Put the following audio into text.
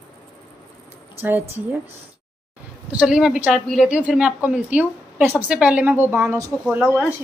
चाय अच्छी है। तो चलिए मैं अभी चाय पी लेती हूँ, फिर मैं आपको मिलती हूँ। सबसे पहले मैं वो बांध उसको खोला हुआ है ना।